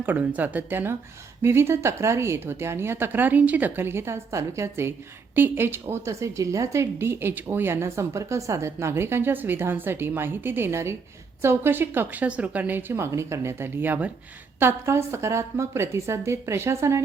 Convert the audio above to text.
कडून सातत्यानं विविध तक्रारी येत होत्या आणि या तक्रारींची दखल घेत आज तालुक्याचे THO तसेच जिल्ह्याचे DHO यांना संपर्क साधत नागरिकांच्या सुविधांसाठी माहिती देणारी चौकशी कक्ष सुरू करण्याची मागणी करण्यात आली. यावर तात्काळ सकारात्मक प्रतिसाद देत प्रशासनाने.